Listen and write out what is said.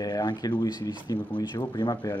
Anche lui si distingue, come dicevo prima, per